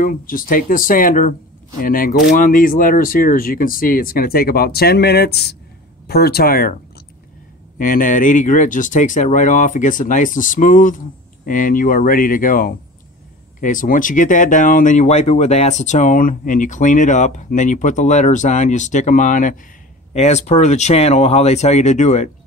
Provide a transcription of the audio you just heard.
Just take this sander and then go on these letters here. As you can see, it's going to take about 10 minutes per tire. And that 80 grit just takes that right off. It gets it nice and smooth, and you are ready to go. Okay, so once you get that down, then you wipe it with acetone and you clean it up, and then you put the letters on, you stick them on as per the channel, how they tell you to do it.